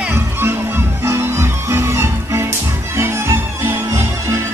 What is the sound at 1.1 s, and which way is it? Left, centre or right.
Music, right.